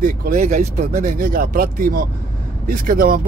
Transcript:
Ide kolega ispred mene, njega pratimo. Iskreno da vam